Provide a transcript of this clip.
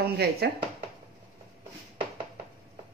घ्यायचं.